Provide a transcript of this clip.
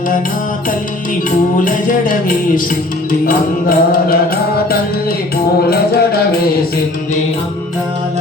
నా తల్లి పూల జడ వేసింది. అందాల నా తల్లి పూల జడ వేసింది. అందాల.